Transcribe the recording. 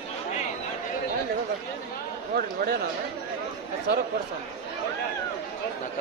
ನೋಡ್ರಿ, ನೋಡ್ಯ ನಾನು 10,000 ಕೊಡ್ಸೋಣ.